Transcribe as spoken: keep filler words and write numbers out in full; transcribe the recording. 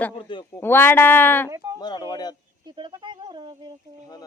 वाडा. मराठवाड्यात. तिकडं तर काय घर बिर. हा ना.